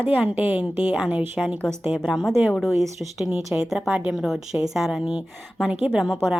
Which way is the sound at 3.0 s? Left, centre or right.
Centre.